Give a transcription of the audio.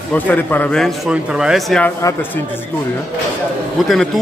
Bo sta di parabens, foi un tarbadju. Es i ata síntese tudu, né? Bu tene tudu.